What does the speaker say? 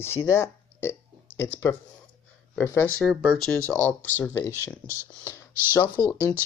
You see that? It's Professor Birch's observations. Shuffle into